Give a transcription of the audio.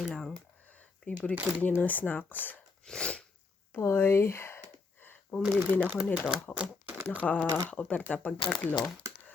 Lang. Favorite ko din yan ng snacks. Boy, bumili din ako nito. Naka-operta pag tatlo.